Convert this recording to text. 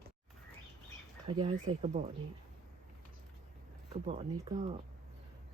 ขยายใส่กระบอกนี้ กระบอกนี้ก็